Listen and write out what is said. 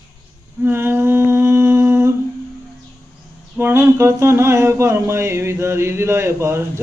વર્ણન કરતા નાય પાર, માય વિદારી લીલાય પાર.